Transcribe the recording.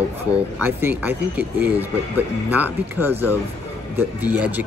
Helpful. I think it is, but not because of the